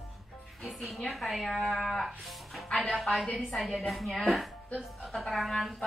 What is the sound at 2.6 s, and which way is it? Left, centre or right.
Speech, centre.